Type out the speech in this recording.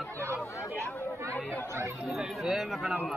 Same ಕಣಮ್ಮ.